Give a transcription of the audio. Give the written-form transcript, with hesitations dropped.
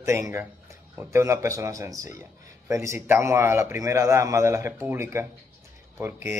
Tenga, usted es una persona sencilla. Felicitamos a la primera dama de la República porque